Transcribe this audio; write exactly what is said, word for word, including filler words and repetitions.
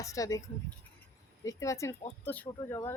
গাছটা দেখুন, দেখতে পাচ্ছেন কত ছোট জবা।